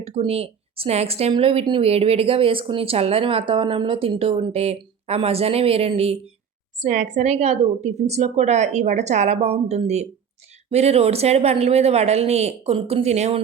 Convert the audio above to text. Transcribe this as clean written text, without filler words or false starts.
పెట్టుకుని స్నాక్స్ టైంలో వీటిని వేడివేడిగా వేసుకుని చల్లని వాతావరణంలో తింటూ ఉంటే ఆ మజానే వేరండి. స్నాక్స్ అనే కాదు, టిఫిన్స్లో కూడా ఈ వడ చాలా బాగుంటుంది. మీరు రోడ్ సైడ్ బండ్ల మీద వడల్ని కొనుక్కుని తినే.